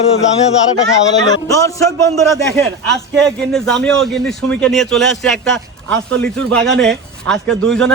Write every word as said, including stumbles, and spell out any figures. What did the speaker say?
জামিয়া আরেকটা খাওয়া বলে। দর্শক বন্ধুরা দেখেন, আজকে গিন্নি জামিয়া ও গিন্নি সুমিকে নিয়ে চলে আসছে একটা আস্ত লিচুর বাগানে। আজকে দুইজনে।